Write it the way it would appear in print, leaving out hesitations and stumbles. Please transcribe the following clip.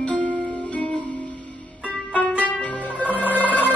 (no speech)